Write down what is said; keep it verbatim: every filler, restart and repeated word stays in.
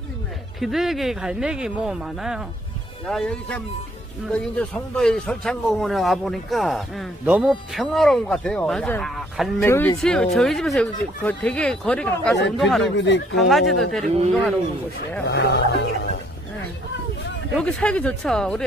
비둘기, 갈매기 뭐 많아요. 야, 여기 참, 그 이제 송도의 솔찬공원에 와보니까 응. 너무 평화로운 것 같아요. 맞아요. 야, 갈매기도 저희 집, 있고. 저희 집에서 여기 거- 되게 거리 가까워서 네, 운동하러, 비둘기도 있고. 강아지도 데리고 운동하러 오는 곳이에요. 응. 여기 살기 좋죠. 우리.